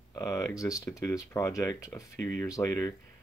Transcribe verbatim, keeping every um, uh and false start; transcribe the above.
uh, existed through this project a few years later.